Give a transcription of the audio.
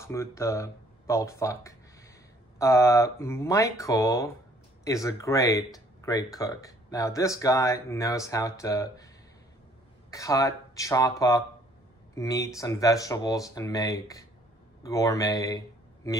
Mahmoud the bald fuck. Michael is a great, great cook. Now this guy knows how to cut, chop up meats and vegetables and make gourmet meals.